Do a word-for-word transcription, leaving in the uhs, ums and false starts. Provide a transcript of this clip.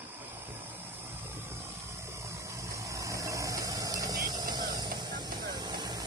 Manny close, come close.